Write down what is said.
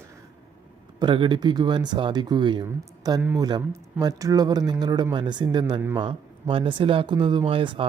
പ്രകടിപ്പിക്കുവാൻ സാധിക്കുകയും തന്മൂലം മറ്റുള്ളവർ നിങ്ങളുടെ മനസ്സിന്റെ നന്മ മനസ്സിലാക്കുന്നതുമായ.